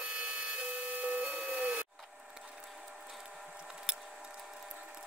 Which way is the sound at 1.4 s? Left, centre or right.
Right.